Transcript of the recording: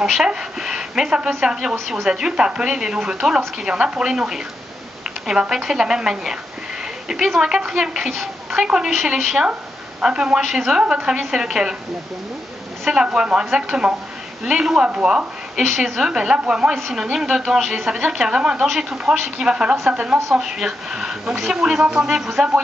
Chef, mais ça peut servir aussi aux adultes à appeler les louveteaux lorsqu'il y en a pour les nourrir. Il ne va pas être fait de la même manière. Et puis ils ont un quatrième cri, très connu chez les chiens, un peu moins chez eux. À votre avis, c'est lequel? L'aboiement. C'est l'aboiement, exactement. Les loups aboient, et chez eux, l'aboiement est synonyme de danger. Ça veut dire qu'il y a vraiment un danger tout proche et qu'il va falloir certainement s'enfuir. Donc si vous les entendez vous aboyer,